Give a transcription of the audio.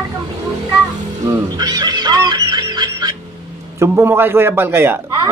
Kang bingot ka. Sumbong mo kay Kuya Bal kaya.